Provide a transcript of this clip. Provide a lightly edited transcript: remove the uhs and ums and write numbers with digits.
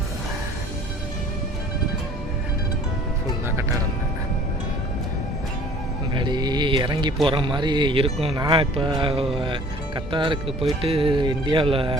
ஃபுல்லாக கட்டடம் தான். முன்னாடி இறங்கி போகிற மாதிரி இருக்கும். நான் இப்போ கத்தாருக்கு போயிட்டு இந்தியாவில்.